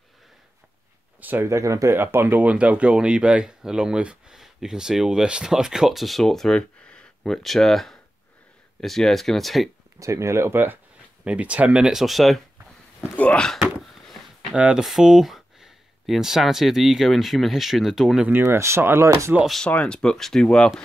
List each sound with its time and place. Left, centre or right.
1.4 s speech: right
2.0 s speech: right
2.3 s speech: right; by 6.5 s centre
6.5 s a sound: centre
7.4 s speech: centre
9.9 s speech: right
11.2 s speech: right
11.8 s speech: centre
14.5 s speech: right
14.8 s speech: centre
18.3 s speech: right
19.0 s speech: right
19.7 s speech: left